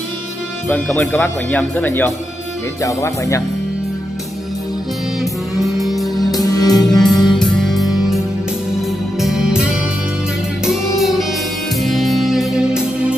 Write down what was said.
Vâng, cảm ơn các bác và anh em rất là nhiều. Mến chào các bác và anh em.